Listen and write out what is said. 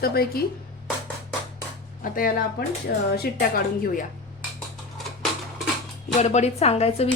पैकी आता याला आपण शिट्ट्या काढून घेऊया. गडबडीत सांगायचं.